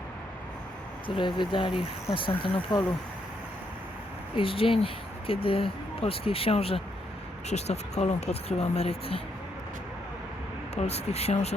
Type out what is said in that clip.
Które wydali w Konstantynopolu. Jest dzień, kiedy polski książę Krzysztof Kolumb odkrył Amerykę. Polski książę.